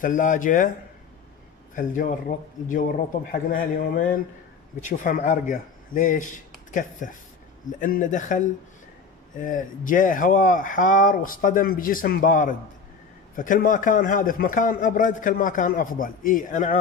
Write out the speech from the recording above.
ثلاجة في الجو الرطب حقنا هاليومين بتشوفها معرقة. ليش؟ تكثف، لأنه دخل جاء هواء حار واصطدم بجسم بارد، فكل ما كان هذا في مكان أبرد كل ما كان أفضل. إي أنا.